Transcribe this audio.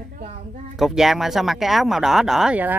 Cục vàng mà sao mặc cái áo màu đỏ đỏ vậy đó?